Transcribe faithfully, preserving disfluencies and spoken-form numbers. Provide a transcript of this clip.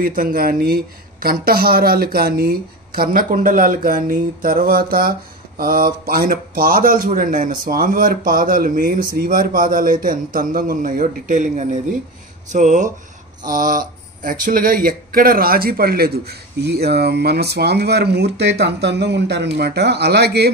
కానీ, కంఠహారాలు కానీ, కర్ణకుండలాలు కానీ, తర్వాత ఆయన పాదాలు చూడండి, ఆయన స్వామివారి పాదాలు, మెయిన్ శ్రీవారి పాదాలు అయితే ఎంత అందంగా ఉన్నాయో డీటెయిలింగ్ అనేది. సో యాక్చువల్గా ఎక్కడ రాజీ పడలేదు ఈ మన స్వామివారి మూర్తి అయితే అంత అందంగా ఉంటారనమాట. అలాగే.